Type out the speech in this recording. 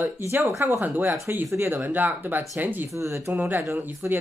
以前我看过很多呀吹以色列的文章，对吧？前几次中东战争，以色列。